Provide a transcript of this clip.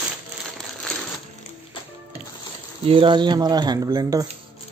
ये रहा जी हमारा हैंड ब्लेंडर।